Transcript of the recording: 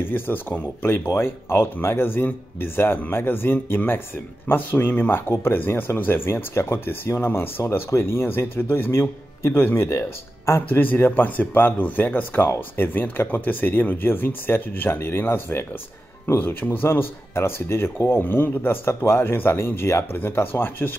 Revistas como Playboy, Out Magazine, Bizarre Magazine e Maxim. Mas Swimmy marcou presença nos eventos que aconteciam na Mansão das Coelhinhas entre 2000 e 2010. A atriz iria participar do Vegas Calls, evento que aconteceria no dia 27 de janeiro em Las Vegas. Nos últimos anos, ela se dedicou ao mundo das tatuagens, além de apresentação artística.